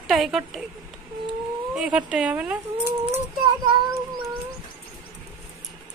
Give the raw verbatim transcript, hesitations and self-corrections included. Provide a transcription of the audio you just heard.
এই ঘরটা, এই ঘরটাই হবে না?